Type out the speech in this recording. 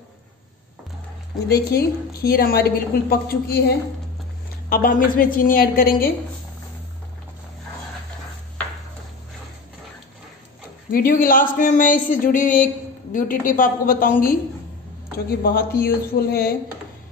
ये देखिए खीर हमारी बिल्कुल पक चुकी है। अब हम इसमें चीनी ऐड करेंगे। वीडियो के लास्ट में मैं इससे जुड़ी हुई एक ब्यूटी टिप आपको बताऊंगी जो कि बहुत ही यूज़फुल है।